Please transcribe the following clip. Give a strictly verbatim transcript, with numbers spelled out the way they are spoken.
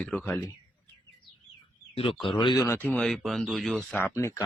મિત્રો ખાલી. મિત્રો, કરોળી તો નથી મારી, પરંતુ જો સાપને.